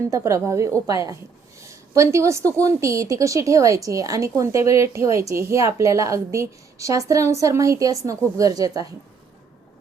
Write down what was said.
प्रभावी उपाय आहे. पण ती वस्तू कोणती, ती कशी ठेवायची आणि कोणत्या वेळेत ठेवायची हे आपल्याला अगदी शास्त्रानुसार माहिती असणं खूप गरजेचं आहे.